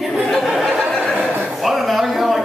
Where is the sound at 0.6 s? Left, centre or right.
Right.